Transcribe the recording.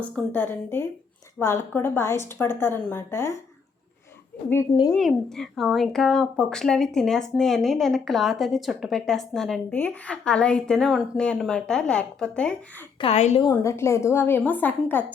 కోసుకుంటారండి. వాళ్ళకు కూడా బాగా ఇష్టపడతారనమాట. వీటిని ఇంకా పక్షులు అవి తినేస్తున్నాయని నేను క్లాత్ అది చుట్ట పెట్టేస్తున్నానండి. అలా అయితేనే ఉంటున్నాయి అన్నమాట. లేకపోతే కాయలు ఉండట్లేదు. అవి ఏమో సగం కట్.